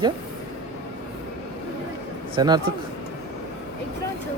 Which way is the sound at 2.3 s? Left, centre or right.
Centre.